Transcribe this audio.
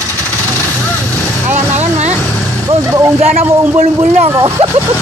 Alon-alon, Mak. Kok mbok unggahno mau umbul-umbulno kok.